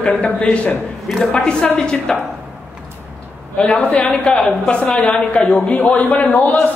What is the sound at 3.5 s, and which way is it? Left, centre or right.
A man's voice, left.